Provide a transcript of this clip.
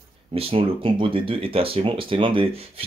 Mais sinon, le combo des deux était assez bon. C'était l'un des.